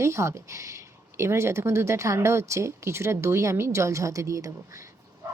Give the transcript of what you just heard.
হবে। এবারে যতক্ষণ দুধটা ঠান্ডা হচ্ছে, কিছুটা দই আমি জল ঝরাতে দিয়ে দেবো।